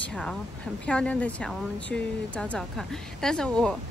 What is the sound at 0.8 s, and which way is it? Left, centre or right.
Speech, centre.